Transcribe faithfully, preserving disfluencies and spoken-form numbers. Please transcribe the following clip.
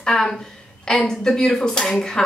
Um, and the beautiful saying